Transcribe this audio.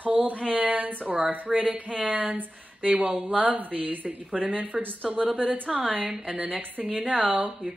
Cold hands or arthritic hands, they will love these, that you put them in for just a little bit of time, and the next thing you know, you've